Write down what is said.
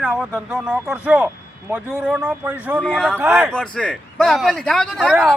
આવો ધંધો ન કરશો, મજૂરોનો પૈસો ન રખાય. પડશે. ભાઈ, આપણે લીધા હોય તો અરે.